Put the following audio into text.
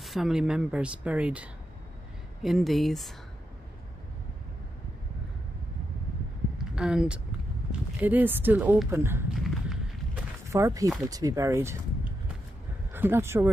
Family members buried in these. And it is still open for people to be buried. I'm not sure where.